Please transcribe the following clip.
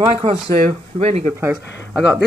Twycross Zoo, really good place. I got this.